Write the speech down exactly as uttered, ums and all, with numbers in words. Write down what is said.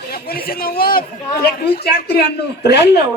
एकोणीसशे नव्वद. एकवीस चार त्र्याण्णव. त्र्याण्णव.